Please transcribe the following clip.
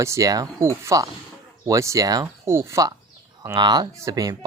想护发 我想护发 ငါဆံပင်ပ